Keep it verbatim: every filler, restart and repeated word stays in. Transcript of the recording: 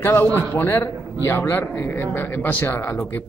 Cada uno exponer y hablar en, en base a, a lo que